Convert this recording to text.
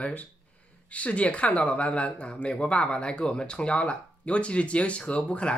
世界看到了弯弯啊，美国爸爸来给我们撑腰了，尤其是结合乌克兰。